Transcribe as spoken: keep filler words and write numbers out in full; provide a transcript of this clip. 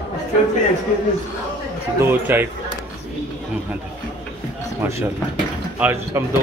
Excuse me, excuse me. दो चाय। हाँ जी, माशाल्लाह। आज हम दो।